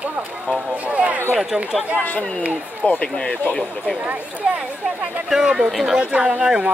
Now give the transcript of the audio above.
好好好。过来种作。算固定的作用就对。这无做我这人爱换。